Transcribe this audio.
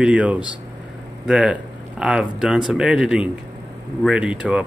Videos that I've done some editing ready to